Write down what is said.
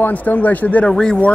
On Stone Glacier did a rewarm.